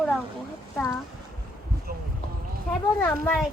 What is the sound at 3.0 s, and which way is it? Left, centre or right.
Speech, centre.